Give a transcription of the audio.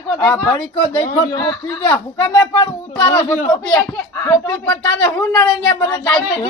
આ બળીકો દેખો, ટોપી દે હુકમે પણ ઉતારો છો ટોપી. ટોપી પર તારે હું નડે ન્યા મને ટાઈટ.